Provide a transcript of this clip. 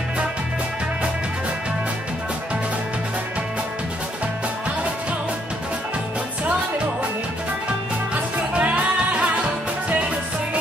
I left home one Sunday morning. I struck out for Tennessee.